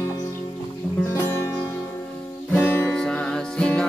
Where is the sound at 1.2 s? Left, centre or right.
Left.